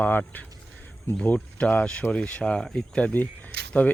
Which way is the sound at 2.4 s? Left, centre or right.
Centre.